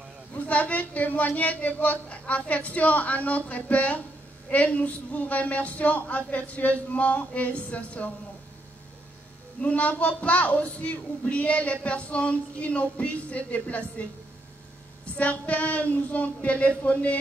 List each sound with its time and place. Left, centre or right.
0.5 s speech: left
9.6 s speech: left
15.1 s speech: left